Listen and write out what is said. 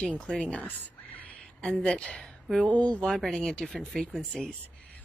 Including us, and that we're all vibrating at different frequencies.